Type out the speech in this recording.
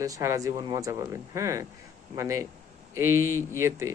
সারা জীবন মজা পাবেন। হ্যাঁ, মানে এই ইয়েতে।